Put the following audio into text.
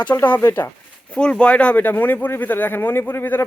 আঁচলটা হবে এটা, ফুল বয়টা হবে এটা মণিপুরের ভিতরে। দেখেন মণিপুরের ভিতরে।